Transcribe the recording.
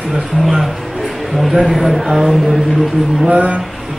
Kita semua. Semoga juga di tahun 2022.